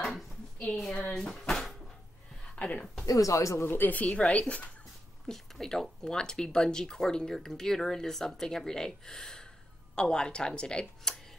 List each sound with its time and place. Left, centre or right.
0.9 s speech: centre
1.5 s cupboard open or close: centre
2.5 s speech: left
3.2 s speech: left
3.6 s a woman's voice: left
4.0 s speech: left
5.2 s speech: centre